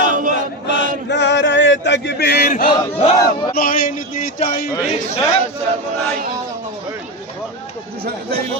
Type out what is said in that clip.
নারায়ে তাকবীর। নয় নীতি চাই।